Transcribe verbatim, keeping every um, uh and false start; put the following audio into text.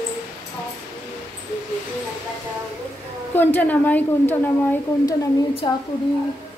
কোনটা নামাই, কোনটা নামাই, কোনটা নামিয়ে চা করি।